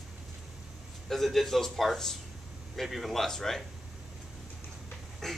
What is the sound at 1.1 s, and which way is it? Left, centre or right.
Speech, centre.